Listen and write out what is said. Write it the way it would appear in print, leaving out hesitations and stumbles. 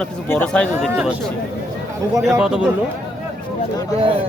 কিছু বড় সাইজও দেখতে পাচ্ছি। এটা কত বললো?